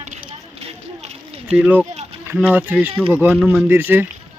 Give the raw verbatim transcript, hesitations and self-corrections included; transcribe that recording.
ત્રિલોકનાથ વિષ્ણુ ભગવાનનું મંદિર છે.